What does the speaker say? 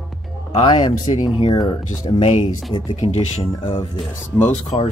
I am sitting here just amazed at the condition of this. Most cars